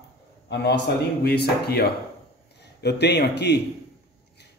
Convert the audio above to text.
A nossa linguiça aqui, ó. Eu tenho aqui